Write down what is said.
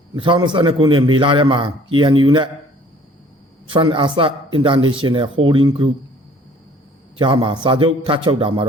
2022ခုနှစ်မေလထဲမှာ KNU နဲ့ Trans Asa International Holding Group ကြားမှာစာချုပ်ထပ်ချုပ်တာမှာ။